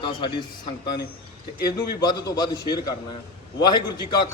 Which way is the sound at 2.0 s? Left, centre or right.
Centre.